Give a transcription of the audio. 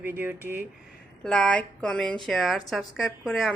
ভিডিওটি like, comment, share, subscribe করে।